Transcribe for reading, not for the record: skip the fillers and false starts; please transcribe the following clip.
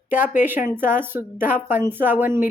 त्या पेशंटचा सुद्धा 55 मिली.